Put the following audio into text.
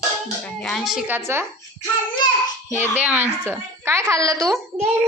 हे अंशिकाचं, हे देवांशचं. काय खाल्लं तू?